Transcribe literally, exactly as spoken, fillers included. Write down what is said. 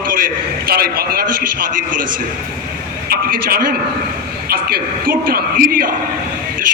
করে তারা এই বাংলাদেশকে স্বাধীন করেছে। আপনি কি জানেন, আজকে গোটা মিডিয়া?